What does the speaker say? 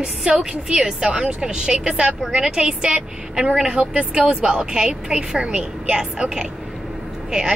I'm so confused, so I'm just gonna shake this up. We're gonna taste it, and we're gonna hope this goes well, okay? Pray for me. Yes, okay. Okay, I